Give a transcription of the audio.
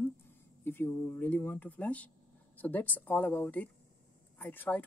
If you really want to flash. So that's all about it. I try to